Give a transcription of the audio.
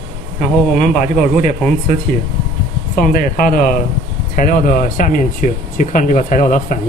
然后我们把这个乳铁硼磁体放在它的材料的下面去看这个材料的反应。